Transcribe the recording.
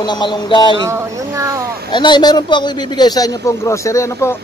Ng malunggay. Oh, yun nga ho. Ay, Nay, meron po ako ibibigay sa inyo pong grocery. Ano po?